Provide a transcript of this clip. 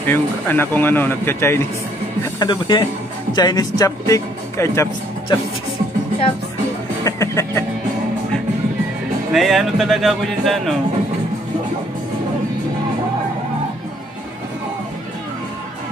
Yung anak kong ano, nagcha-Chinese. Ano ba yan? Chinese chopstick? Ay, chopstick. Chopstick. Naiano talaga ako dyan sa ano.